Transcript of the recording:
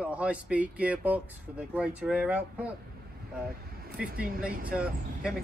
Got a high-speed gearbox for the greater air output, 15 litre chemical.